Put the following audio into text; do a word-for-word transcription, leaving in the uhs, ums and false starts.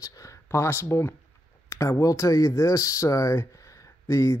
possible. I will tell you this, uh, the